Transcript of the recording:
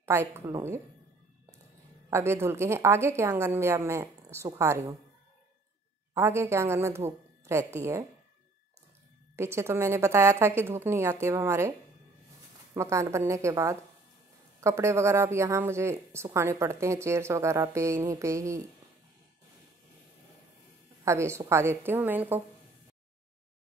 Pipe खोलूँगी। अब ये धुल के हैं। आगे के आंगन में अब मैं सुखा रही हूँ। आगे के आंगन में धूप रहती है, पीछे तो मैंने बताया था कि धूप नहीं आती अब हमारे मकान बनने के बाद। कपड़े वगैरह अब यहाँ मुझे सुखाने पड़ते हैं, चेयर्स वगैरह पे, इन्हीं पे ही अब ये सुखा देती हूँ मैं इनको।